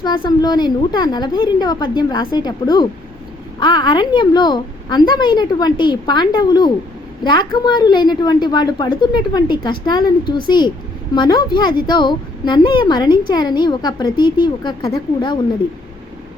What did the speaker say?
విశ్వాసంలోని 142వ పద్యం రాసేటప్పుడు ఆ అరణ్యంలో అందమైనటువంటి పాండవులు రాకుమారులైనటువంటి వాళ్ళు పడుతున్నటువంటి కష్టాలను చూసి మనోవ్యాధితో నన్నయ్య మరణించారని ఒక ప్రతీతి, ఒక కథ కూడా ఉన్నది.